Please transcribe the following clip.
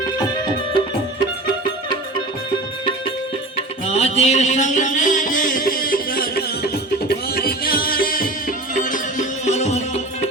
આજે સંગને જય શ્રી કૃષ્ણ.